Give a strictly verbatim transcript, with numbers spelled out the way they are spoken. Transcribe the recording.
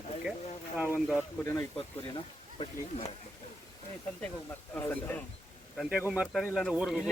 ಅದಕ್ಕೆ ಆ, ಒಂದು ಹತ್ತು ಕುರಿನೋ ಇಪ್ಪತ್ತು ಕುರಿನೋ ಪಟ್ಲಿಗೆ ಮಾರಕ್ಕೆ ಬರ್ತಾರೆ. ಸಂತೆಗೆ ಹೋಗಿ ಮಾರ್ತಾರೆ. ಸಂತೆ ಸಂತೆಗೂ ಮಾರ್ತಾರೆ, ಇಲ್ಲಾಂದ್ರೆ ಊರಿಗೂ.